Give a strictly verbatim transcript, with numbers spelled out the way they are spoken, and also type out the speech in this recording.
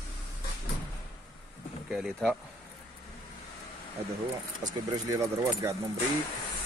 كاليتها. هذا هو، parce que برجلي la droite قاعد نمبري.